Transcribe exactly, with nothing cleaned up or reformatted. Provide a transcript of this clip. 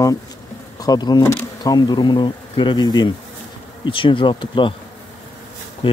Kadronun tam durumunu görebildiğim için rahatlıkla.